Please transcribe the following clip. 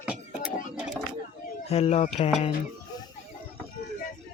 Hello friend.